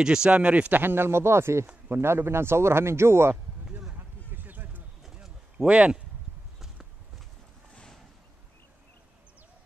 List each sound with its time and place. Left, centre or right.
0.0 s speech: centre
0.7 s speech: right
1.9 s speech: right
4.3 s a sound: right
5.0 s a sound: centre
5.7 s speech: right